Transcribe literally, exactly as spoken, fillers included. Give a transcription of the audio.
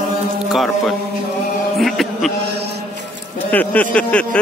Карпы.